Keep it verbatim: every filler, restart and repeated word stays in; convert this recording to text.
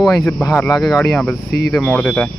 वहीं से बाहर ला के गाड़ी यहाँ पर सीधे मोड़ देता है।